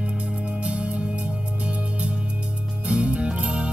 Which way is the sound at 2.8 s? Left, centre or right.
Right.